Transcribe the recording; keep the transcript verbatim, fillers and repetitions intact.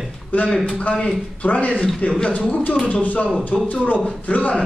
그 다음에 북한이 불안해질 때 우리가 적극적으로 접수하고 적극적으로 들어가는.